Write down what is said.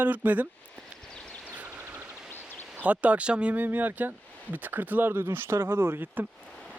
Ürkmedim. Hatta akşam yemeğimi yerken bir tıkırtılar duydum. Şu tarafa doğru gittim.